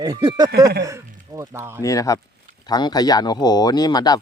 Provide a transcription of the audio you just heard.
โอ้ตาย นี่นะครับ ทั้งขยันโอ้โห นี่มาดับ